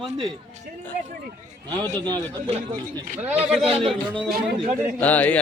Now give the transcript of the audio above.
మంది.